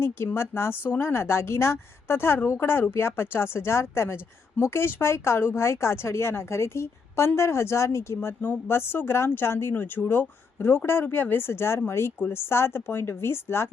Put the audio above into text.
કિંમતના સોનાના દાગીના તથા રોકડા રૂપિયા 50,000 તેમજ મુકેશભાઈ કાળુભાઈ કાછડિયાના ઘરેથી 15,000ની કિંમતનો 200 ગ્રામ ચાંદીનો જુડો, રોકડા રૂપિયા 20,000 મળી કુલ 7.20 લાખ.